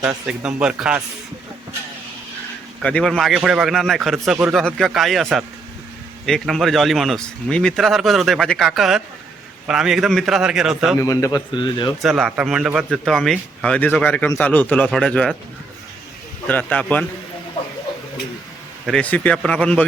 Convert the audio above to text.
तास एकदम बरखास. कधी पण मागे पुढे बघणार नाही, खर्च करूच असत किंवा काही असत, एक नंबर जॉली माणूस. मी मित्रासारखंच राहतोय, माझे काका आहात, पण आम्ही एकदम मित्रासारखे राहतो. आम्ही मंडपात सुरू. चला, आता मंडपात येतो आम्ही. हळदीचा कार्यक्रम चालू होतो थोड्याच वेळात. तर आता आपण रेसिपी आपण बघ.